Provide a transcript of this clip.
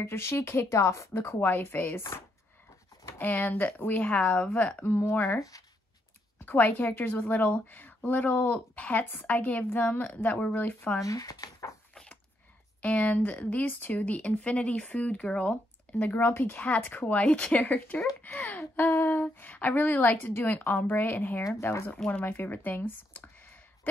She kicked off the kawaii phase. And we have more kawaii characters with little pets I gave them that were really fun. And these two, the Infinity Food Girl and the Grumpy Cat kawaii character. I really liked doing ombre and hair. That was one of my favorite things.